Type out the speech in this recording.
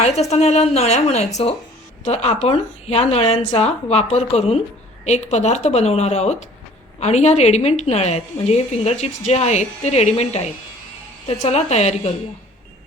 शाळेत असताना याला नळ्या म्हणायचो. तर आपण ह्या नळ्यांचा वापर करून एक पदार्थ बनवणार आहोत आणि ह्या रेडीमेड नळ्या आहेत, म्हणजे हे फिंगर चिप्स जे आहेत ते रेडीमेड आहेत. तर चला तयारी करूया.